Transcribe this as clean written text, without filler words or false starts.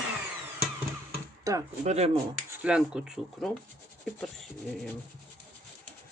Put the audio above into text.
Так, беремо склянку цукру і просіюємо.